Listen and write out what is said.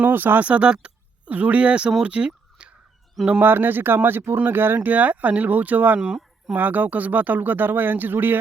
सहा सात जोडी आहे समोरची. न मारण्याची कामाची पूर्ण गॅरंटी आहे. अनिल भाऊ चव्हाण, महागाव कसबा, तालुका दारव्हा यांची जोडी आहे.